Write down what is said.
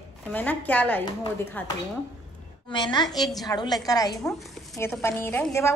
तो मैं ना क्या लाई हूँ वो दिखाती हूँ। मैं ना एक झाड़ू लेकर आई हूँ, ये तो पनीर है, ले बाबू।